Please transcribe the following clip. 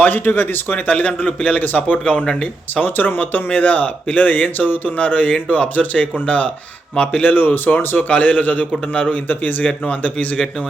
పాజిటివ్గా తీసుకొని తల్లిదండ్రులు పిల్లలకి సపోర్ట్గా ఉండండి. సంవత్సరం మొత్తం మీద పిల్లలు ఏం చదువుతున్నారో ఏంటో అబ్జర్వ్ చేయకుండా మా పిల్లలు so and so కాలేజీలో చదువుకుంటున్నారు, ఇంత ఫీజు కట్టినాం అంత ఫీజు కట్టినాం.